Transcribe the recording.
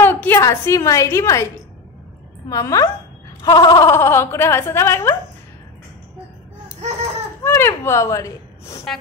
কি হাসি মাইরি মাইরি। মামা হ হ করে হাসে দাও একবার। আরে বাবারে।